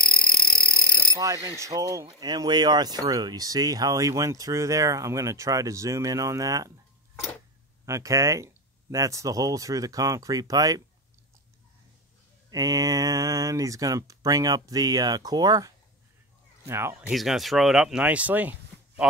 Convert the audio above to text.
The 5-inch hole, and we are through. You see how he went through there? I'm going to try to zoom in on that. Okay, that's the hole through the concrete pipe. And he's going to bring up the core. Now, he's going to throw it up nicely.